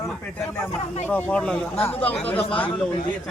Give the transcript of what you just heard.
ఎందుకు అవుతుందమ్మా? ఉంది.